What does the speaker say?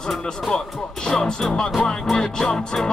In the spot, shots in my grind gear, jumped in my.